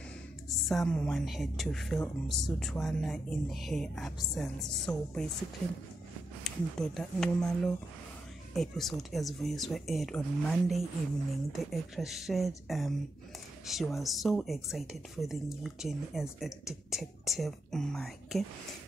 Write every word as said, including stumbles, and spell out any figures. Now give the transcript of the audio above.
Someone had to fill Msutwana in her absence. So basically, Mdoda Nxumalo episode as Vuyiswa aired on Monday evening. The actress shared um, she was so excited for the new journey as a detective Maake.